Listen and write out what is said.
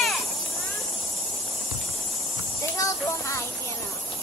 等一下要多拿一点啊。